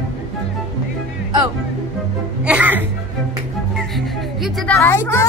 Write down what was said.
Oh. You did that. I